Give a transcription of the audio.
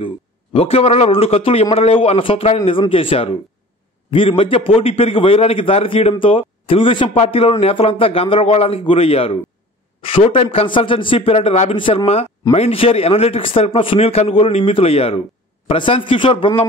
ఒకే వరలో రెండు కత్తులు ఇమ్మడలేవు అన్న సూత్రాన్ని నిజం చేశారు. వీరి మధ్య పోటీ పెరిగి వైరానికి దారితీయడంతో తెలుగుదేశం పార్టీలోని నేతలంతా గందరగోళానికి గురయ్యారు. Show time consultancy పేరిట robin Sharma, mind share analytics తరపున సునీల్ కనుగోలు నియమితులయ్యారు. ప్రశాంత్ కిషోర్ బృందం.